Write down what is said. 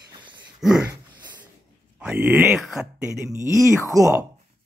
¡Aléjate de mi hijo!